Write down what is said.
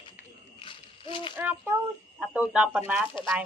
អាទូច អាទូចដល់ប៉ុណ្ណាធ្វើដៃ។